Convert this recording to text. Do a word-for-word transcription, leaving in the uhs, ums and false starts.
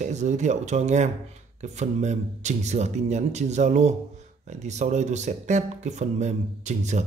Sẽ giới thiệu cho anh em cái phần mềm chỉnh sửa tin nhắn trên Zalo. Thì sau đây tôi sẽ test cái phần mềm chỉnh sửa.